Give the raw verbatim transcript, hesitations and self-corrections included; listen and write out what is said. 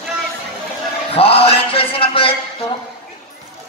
Foul in jersey number two.